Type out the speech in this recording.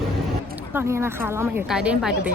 ตอนนี้นะคะเรามาอยู่ Garden by the Bay.